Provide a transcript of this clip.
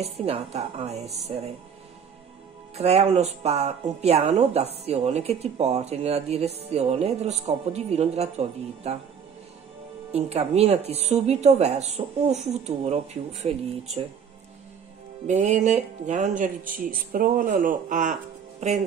Destinata a essere. Crea un piano d'azione che ti porti nella direzione dello scopo divino della tua vita. Incamminati subito verso un futuro più felice. Bene, gli angeli ci spronano a prendere